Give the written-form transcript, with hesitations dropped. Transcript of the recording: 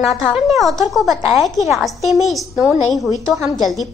था। ने ऑथर को बताया कि रास्ते में स्नो नहीं हुई तो हम जल्दी।